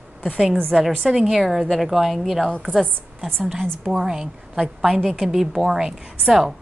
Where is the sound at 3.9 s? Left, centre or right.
Centre.